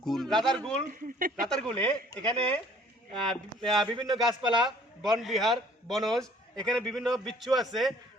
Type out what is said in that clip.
রাতারগুলে এখানে বিভিন্ন গাছপালা, বন বিহার, বনজ, এখানে বিভিন্ন বিচ্ছু আছে।